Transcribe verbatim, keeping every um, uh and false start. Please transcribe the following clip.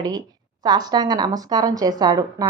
సాష్టాంగ నమస్కారం చేశాడు.